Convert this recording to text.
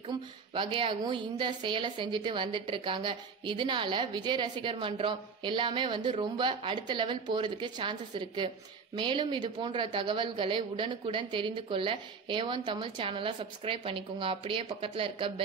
வகையாகவும் இந்த செயலை செஞ்சுட்டு வந்துட்டு இருக்காங்க. இதனால விஜய் ரசிகர் மன்றம் எல்லாமே வந்து ரொம்ப அடுத்த லெவல் போறதுக்கு சான்சஸ் இருக்கு. மேலும் இது போன்ற தகவல்களை உடனுக்குடன் தெரிந்து கொள்ள A1 Tamil சேனலை சப்ஸ்கிரைப் பண்ணிக்கோங்க. அப்படியே பக்கத்துல இருக்க.